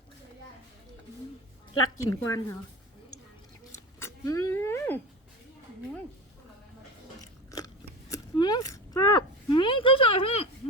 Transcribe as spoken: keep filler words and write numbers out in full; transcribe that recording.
ลักกินกวนเหรอ อืม อืม อืมแซ่บอืมก็ใส่ให้